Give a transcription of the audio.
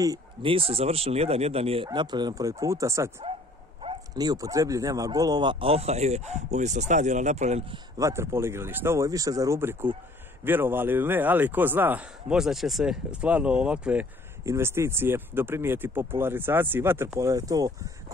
Nisu završili, jedan je napravljen pored puta, sad nije upotrebljiv, nema golova, a ovaj je umjesto stadiona napravljen vaterpolo igralište. Ovo je više za rubriku vjerovali ili ne, ali ko zna, možda će se stvarno ovakve investicije doprinijeti popularizaciji vaterpola. Je to.